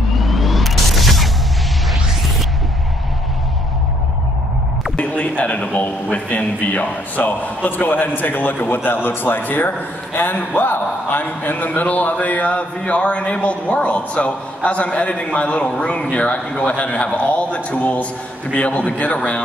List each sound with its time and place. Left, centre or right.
0.2 s vehicle: centre
4.9 s a man's voice: left